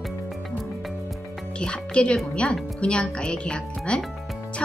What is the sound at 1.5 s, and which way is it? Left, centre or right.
Speech, centre.